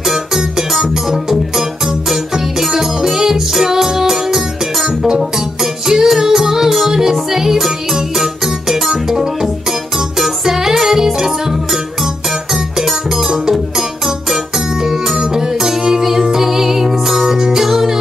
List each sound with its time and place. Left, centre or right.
0.0 s music: centre
5.6 s music: centre